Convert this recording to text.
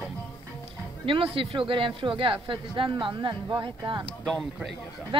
Nu måste vi fråga dig en fråga, för att den mannen, vad hette han? Don Craig heter han.